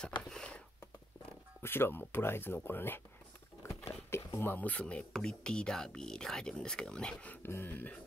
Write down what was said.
さあ、後ろはもうプライズのこのね、書いて、ウマ娘プリティダービーって書いてるんですけどもね。うん。